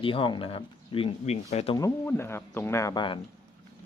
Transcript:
ที่ห้องนะครับ วิ่งวิ่งไปตรงนู้นนะครับ ตรงหน้าบ้าน